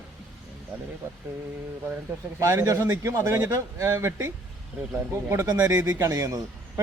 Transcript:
എന്തായാലും ഒരു 10-15 വർഷം. 15 വർഷം നിൽക്കും. അത് കഴിഞ്ഞിട്ട് വെട്ടി റീപ്ലാന്റ് കൊടുക്കുന്ന രീതിക്കാണ് ചെയ്യുന്നത്.